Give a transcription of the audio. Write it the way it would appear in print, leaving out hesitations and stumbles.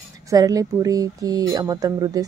సరేలే పూరికి మొత్తం రుద్దేసి.